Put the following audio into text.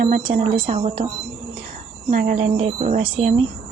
আমার চ্যানেলে স্বাগত। নাগাল্যান্ডের প্রবাসী আমি।